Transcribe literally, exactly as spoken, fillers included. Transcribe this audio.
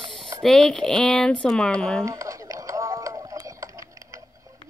Steak and some armor.